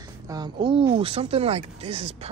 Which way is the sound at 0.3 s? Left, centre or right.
Centre.